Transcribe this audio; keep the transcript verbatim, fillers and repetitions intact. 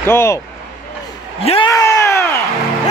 Go. Yeah!